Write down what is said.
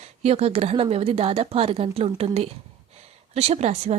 ఈ యొక్క గ్రహణం వ్యవధి దాదాపు 6 గంటలు ఉంటుంది. వృషభ రాశి వారు.